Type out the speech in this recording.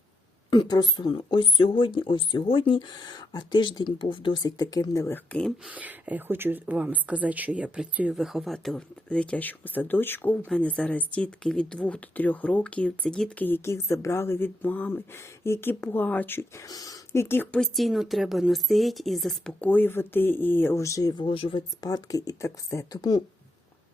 Просуну. Ось сьогодні, ось сьогодні, а тиждень був досить таким нелегким. Хочу вам сказати, що я працюю вихователем в дитячому садочку. У мене зараз дітки від 2 до 3 років. Це дітки, яких забрали від мами, які плачуть, яких постійно треба носити і заспокоювати, і вложувати спадки, і так все. Тому